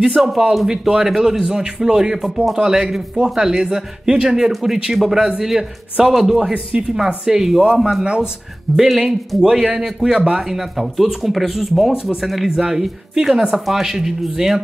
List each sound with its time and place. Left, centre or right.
0.0 s speech: centre
6.7 s a man's voice: right
7.2 s speech: centre
8.0 s a man's voice: right
8.7 s speech: centre
9.4 s a man's voice: centre
9.8 s speech: centre